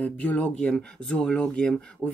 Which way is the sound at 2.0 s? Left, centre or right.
Left.